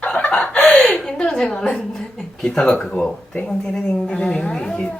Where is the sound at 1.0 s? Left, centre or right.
Centre.